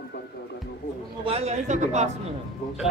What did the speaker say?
Mobile यही सबके पास में है।